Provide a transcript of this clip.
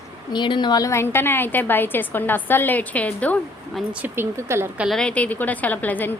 నీడున్న వాళ్ళు వెంటనే అయితే బై చేసుకోండి, అస్సలు లేట్ చేయొద్దు. మంచి pink colour. Colour అయితే ఇది కూడా చాలా ప్లెజెంట్.